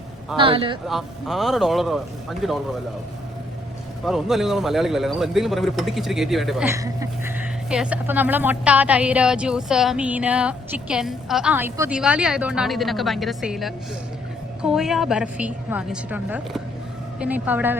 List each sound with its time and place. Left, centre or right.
0.3 s a man's voice: centre
0.9 s speech: centre
4.0 s speech: centre